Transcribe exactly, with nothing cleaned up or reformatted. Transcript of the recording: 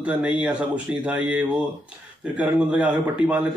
नहीं, ऐसा कुछ नहीं था, ये वो। फिर करण कुंद्रा के आगे पट्टी बांध लेते।